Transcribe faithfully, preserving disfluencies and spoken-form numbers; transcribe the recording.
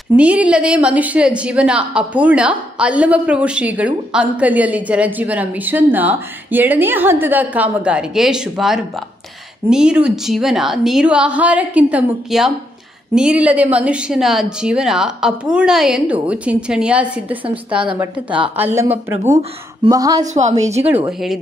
ನೀರಿಲ್ಲದೆ ಮನುಷ್ಯರ ಜೀವನ ಅಪೂರ್ಣ. ಅಲ್ಲಮಪ್ರಭು ಶ್ರೀಗಳು ಅಂಕಲಿಯಲ್ಲಿ ಜಲಜೀವನ ಮಿಷನ್ನ ಎರಡನೇ ಹಂತದ ಕಾಮಗಾರಿಗೆ ಶುಭಾರಂಭ. ನೀರು ಜೀವನ, ನೀರು ಆಹಾರಕ್ಕಿಂತ ಮುಖ್ಯ. ನೀರಿಲ್ಲದೆ ಮನುಷ್ಯನ ಜೀವನ ಅಪೂರ್ಣ ಎಂದು ಚಿಂಚಣಿಯ ಸಿದ್ಧ ಸಂಸ್ಥಾನ ಮಠದ ಅಲ್ಲಮಪ್ರಭು ಮಹಾಸ್ವಾಮೀಜಿಗಳು ಹೇಳಿದ್ದಾರೆ.